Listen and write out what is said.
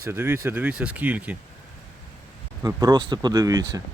Дивіться, дивіться, скільки. Ви просто подивіться.